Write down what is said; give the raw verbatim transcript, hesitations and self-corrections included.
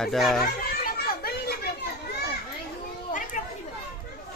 Ada.